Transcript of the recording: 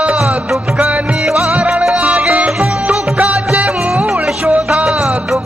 दुःख निवारण आहे. दुःखाचे मूळ शोधा.